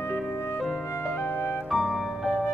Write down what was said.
(no speech)